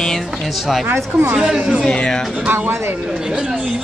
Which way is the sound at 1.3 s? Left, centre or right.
Centre.